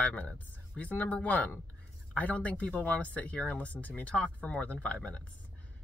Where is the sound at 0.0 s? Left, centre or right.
Centre.